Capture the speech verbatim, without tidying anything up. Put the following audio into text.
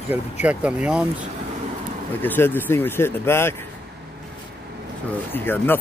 It's gotta be checked on the arms. Like I said, this thing was hit in the back. So you got nothing.